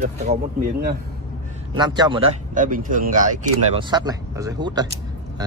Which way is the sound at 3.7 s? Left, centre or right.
Centre.